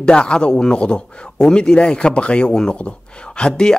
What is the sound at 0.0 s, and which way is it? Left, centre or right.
A man's voice, centre.